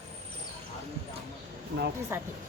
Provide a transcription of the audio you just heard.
साठी.